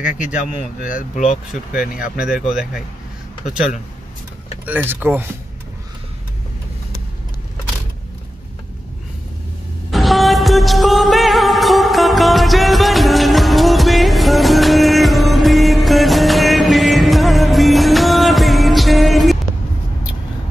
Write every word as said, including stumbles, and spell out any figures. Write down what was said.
একা কি যাবো, ব্লগ শুট করে নিই, আপনাদেরকেও দেখাই। তো চলুন, let's go. तुझको मैं आंखों का काजल बना लूं, बेखबर।